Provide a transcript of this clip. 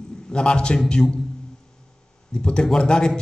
La marcia in più, di poter guardare.